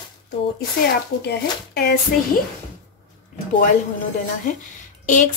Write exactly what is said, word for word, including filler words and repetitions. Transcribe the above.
तो इसे आपको क्या है, ऐसे ही बॉयल होने देना है। एक।